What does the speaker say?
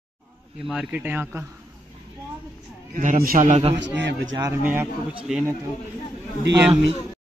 ये मार्केट है यहाँ का, धर्मशाला का। बाजार में आपको कुछ लेना तो DM मी।